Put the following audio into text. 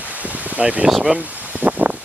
Maybe a swim.